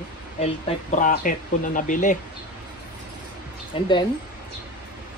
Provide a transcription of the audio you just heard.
L-type bracket ko na nabili. And then,